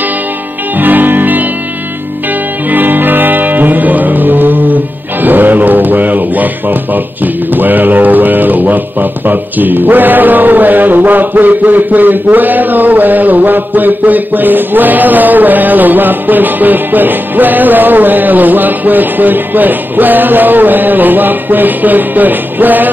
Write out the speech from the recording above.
Well, oh, well, oh, wap, up, up, gee. Well, oh, well, oh, wap, up, up, gee. Well, oh, well, oh, wap, whip, whip, whip. Well, oh, well, oh, wap, whip, whip, whip. Well, oh, well, oh, wap, whip, whip, whip. Well, oh, well, oh, wap, whip, whip, whip. Well, oh, well, oh, wap, whip, whip, whip. Well, oh, well, oh, wap, whip, whip, whip. Well.